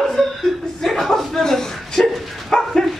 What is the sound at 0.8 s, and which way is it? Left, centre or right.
Chuckle, centre.